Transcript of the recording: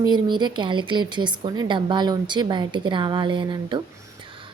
మీరు మీరే క్యాలిక్యులేట్ చేసుకొని డబ్బాలోంచి బయటికి రావాలి అని అంటూ.